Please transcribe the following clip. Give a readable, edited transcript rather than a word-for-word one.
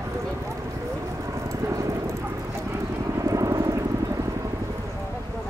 (no speech)